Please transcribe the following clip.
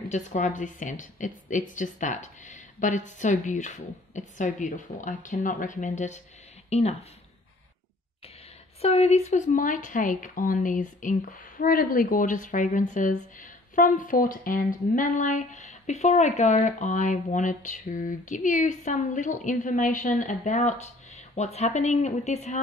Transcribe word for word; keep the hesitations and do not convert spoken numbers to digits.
Describes this scent. It's, it's just that. But it's so beautiful. It's so beautiful. I cannot recommend it enough. So this was my take on these incredibly gorgeous fragrances from Fort and Manle. Before I go, I wanted to give you some little information about what's happening with this house.